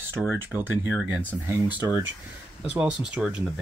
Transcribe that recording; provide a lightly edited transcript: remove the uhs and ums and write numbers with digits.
Storage built in here, again, some hanging storage, as well as some storage in the